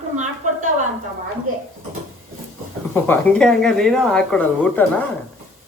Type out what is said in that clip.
ಮಾಡ್ಕೊಡ್ತಾವ ಅಂತವ ಹಂಗೆ. ಹಂಗೆ ಹಂಗೆ ನೀನು ಹಾಕೊಡಲ್ಲ ಊಟನಾ?